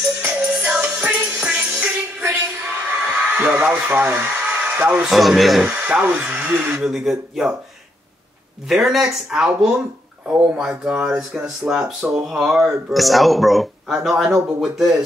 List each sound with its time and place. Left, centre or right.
0.2 s music: right
1.8 s a sound: right
3.4 s speech: right
4.1 s speech: right
4.4 s hair dryer: right
5.0 s speech: centre
5.6 s speech: right
6.8 s speech: centre
8.6 s speech: centre